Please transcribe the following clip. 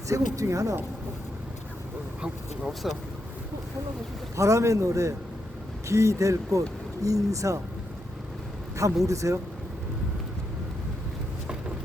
세 곡 중에 하나. 없어요. 바람의 노래, 기댈 곳, 인사 다 모르세요?